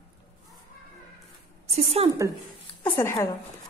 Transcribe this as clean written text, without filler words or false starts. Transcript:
C'est simple، أسهل حاجة.